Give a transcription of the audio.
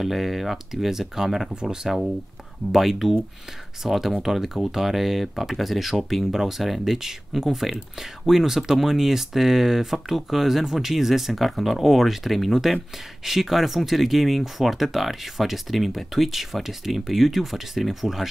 Le activeze camera când foloseau Baidu sau alte motoare de căutare, aplicații de shopping, browsere, deci încă un fail. Win-ul săptămânii este faptul că Zenfone 5Z se încarcă în doar o oră și 3 minute și că are funcție de gaming foarte tari și face streaming pe Twitch, face streaming pe YouTube, face streaming Full.